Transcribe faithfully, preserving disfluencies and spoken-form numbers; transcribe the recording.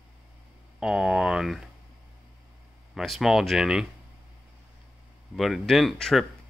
on my small Jenny, but it didn't trip.